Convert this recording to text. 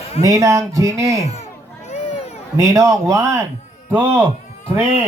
Ninang Jeannie. Ninong, 1, 2, 3.